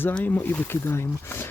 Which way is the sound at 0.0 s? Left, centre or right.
Centre.